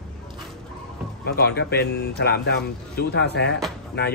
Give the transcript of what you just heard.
เมื่อก่อนก็เป็นฉลามดำจูท่าแซะนาย